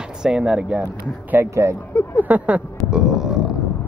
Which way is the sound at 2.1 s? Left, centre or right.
Right.